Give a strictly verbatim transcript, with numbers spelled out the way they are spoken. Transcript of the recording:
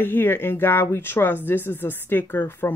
Here in God We Trust, this is a sticker from